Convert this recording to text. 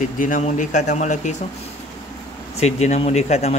શેઠજીના મૂડી ખાતામાં લખીશું. શેઠજીના મૂડી ખાતામાં.